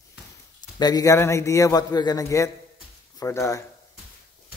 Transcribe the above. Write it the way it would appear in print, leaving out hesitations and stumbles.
Babe, you got an idea what we're gonna get for the